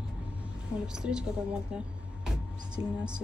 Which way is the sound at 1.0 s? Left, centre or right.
Centre.